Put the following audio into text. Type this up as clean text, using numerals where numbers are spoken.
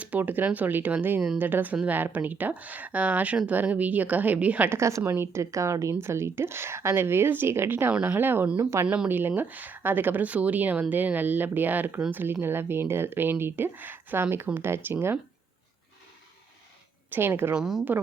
போட்டுக்கிறேன்னு சொல்லிட்டு வந்து இந்த ட்ரெஸ் வந்து வேர் பண்ணிக்கிட்டா. ஆஷ்வந்த் பாருங்க வீடியோக்காக எப்படி அட்டகாசம் பண்ணிகிட்டு இருக்கான் அப்படின்னு சொல்லிட்டு அந்த வேஷ்டியை கட்டிட்டு அவனால் ஒன்றும் பண்ண முடியலங்க. அதுக்கப்புறம் சூரியனை வந்து நல்லபடியாக இருக்கணும்னு சொல்லி நல்லா வேண்டிட்டு சாமி கும்பிட்டாச்சுங்க. சரி, எனக்கு ரொம்ப.